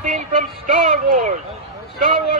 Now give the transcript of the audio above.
Theme from Star Wars. Star Wars.